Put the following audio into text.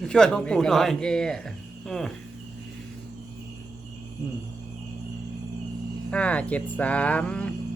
ช่วยหลวงปู่หน่อย เออ 573